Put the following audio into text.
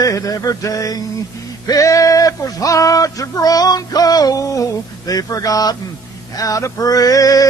Every day. People's hearts have grown cold. They've forgotten how to pray.